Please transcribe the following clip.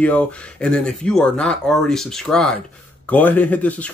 And then if you are not already subscribed, go ahead and hit the subscribe.